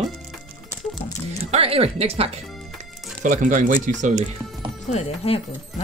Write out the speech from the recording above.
そうかもね。 Alright, anyway, next pack. I feel like I'm going way too slowly. そうやで、早く。